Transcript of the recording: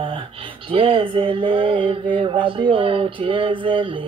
Tu es élevé, Rabbi, oh, tu es élevé.